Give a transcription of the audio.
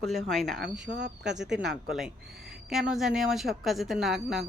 করলে হয় না। আমি সব কাজেতে নাক গলাই। কেন জানি আমার সব কাজেতে নাক না।